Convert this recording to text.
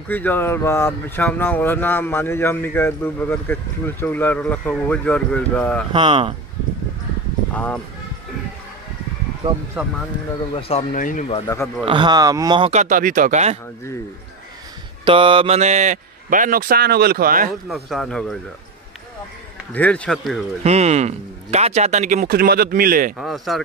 चौकी जरल बा, बिछौना ओढ़ना माने जे हमनी के दू बगल के चूल चौला रहलक उहो जर गइल बा। आ सब सामान रउआ सामने ही न बा, देखत बा। हाँ, महकत अभी तक है। हाँ जी। तो माने बड़ा नुकसान हो गइल खो है। बहुत नुकसान हो गइल, ढेर क्षति हो गइल। का चाहता कि कुछ मदद मिले? हाँ सर।